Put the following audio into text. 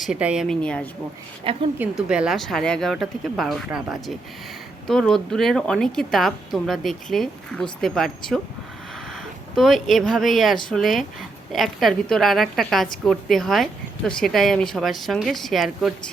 সেটাই আমি নিয়ে আসব। এখন কিন্তু বেলা 11:30 থেকে 12টা বাজে। তো রোদ্দুরের অনেকই তাপ, তোমরা দেখলে বুঝতে পারছো। তো এভাবেই আসলে একটার ভিতর আর একটা কাজ করতে হয়, তো সেটাই আমি সবার সঙ্গে শেয়ার করছি।